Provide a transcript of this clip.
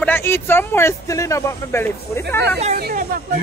But I eat some more still, you know, about my belly food. It's all right.